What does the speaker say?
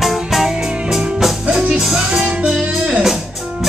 Hurt you so bad.